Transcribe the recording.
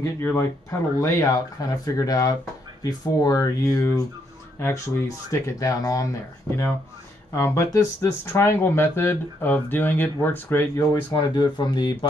Get your like pedal layout kind of figured out before you actually stick it down on there, you know. But this triangle method of doing it works great. You always want to do it from the